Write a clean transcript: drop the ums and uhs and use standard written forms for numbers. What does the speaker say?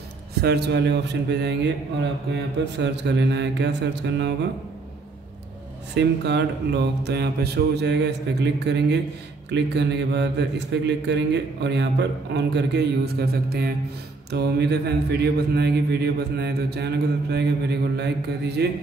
Search वाले option पे जाएंगे और आपको यहाँ पर सर्च कर लेना है। क्या सर्च करना होगा? SIM card lock. तो यहाँ पर शो हो जाएगा, इस पर क्लिक करेंगे। क्लिक करने के बाद इस पर क्लिक करेंगे और यहाँ पर ऑन करके यूज़ कर सकते हैं। तो उम्मीद है फ्रेंड्स वीडियो पसंद आएगी। वीडियो पसंद आए तो चैनल को सब्सक्राइब कर वीडियो को लाइक कर दीजिए।